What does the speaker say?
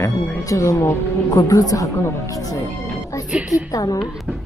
うん、ちょっともう、これブーツ履くのがきつい。足切ったの？